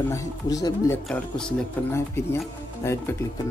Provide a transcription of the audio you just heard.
करना है और इसे ब्लैक कलर को सिलेक्ट करना है। फिर यहाँ राइट पे क्लिक करना।